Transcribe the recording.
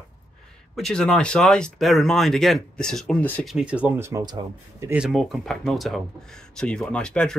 which is a nice size. Bear in mind, again, this is under 6 meters long, this motorhome. It is a more compact motorhome. So you've got a nice bedroom.